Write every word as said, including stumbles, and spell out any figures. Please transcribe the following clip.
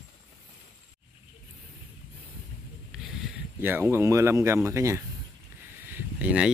Giờ cũng còn mưa lâm gầm mà cả nhà. Thì nãy.